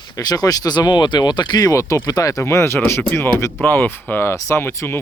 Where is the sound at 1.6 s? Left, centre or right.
Left.